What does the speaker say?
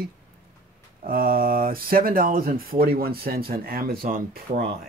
$7.41 on Amazon Prime.